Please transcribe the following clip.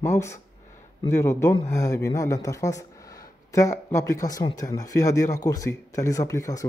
ماوس، نديرو done. ها بينا l'interface تاع l'application تاعنا، فيها des raccourcis تاع les applications.